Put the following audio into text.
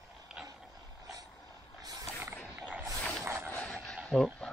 Oh.